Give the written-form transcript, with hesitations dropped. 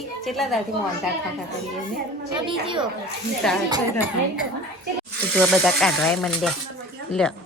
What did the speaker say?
કેટલા દાડથી મોહનથાળ ખા ખા કરીએ ને? બીજી વખત. જો બધા કાઢવાય મંડ્યા, લ્યો.